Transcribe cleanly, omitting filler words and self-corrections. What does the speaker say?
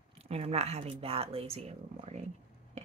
And I'm not having that lazy of a morning.